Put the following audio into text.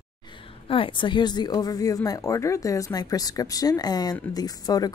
Alright, so here's the overview of my order. There's my prescription and the photograph.